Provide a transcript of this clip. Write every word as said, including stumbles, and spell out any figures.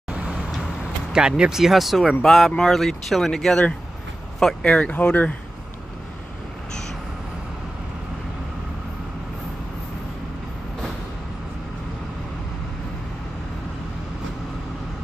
Got Nipsey Hussle and Bob Marley chilling together. Fuck Eric Holder.